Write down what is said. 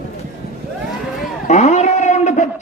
ఆరో రౌండ్.